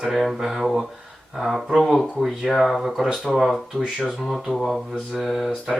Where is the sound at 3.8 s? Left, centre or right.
Centre.